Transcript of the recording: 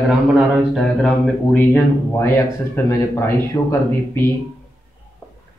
Diagram बना रहा हूँ। इस डायग्राम में origin, Y axis पे मैंने प्राइस शो कर दी पी।